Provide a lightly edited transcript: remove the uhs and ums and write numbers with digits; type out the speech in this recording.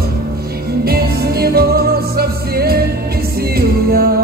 Без него совсем без сил я.